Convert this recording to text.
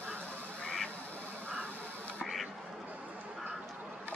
(no speech)